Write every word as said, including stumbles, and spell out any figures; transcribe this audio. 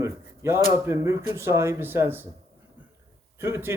Mülk. Ya Rabbi, mülkün sahibi sensin. Tü'ti.